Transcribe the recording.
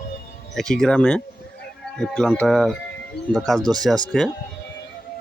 একই গ্রামে এই প্ল্যানটা আমরা কাজ ধরছি আজকে।